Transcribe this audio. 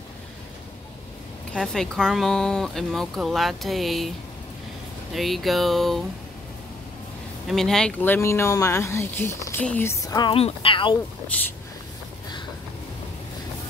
Cafe caramel and mocha latte. There you go. I mean, heck, let me know my, I can get you some. Ouch.